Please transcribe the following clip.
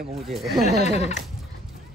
କହୁଛେ।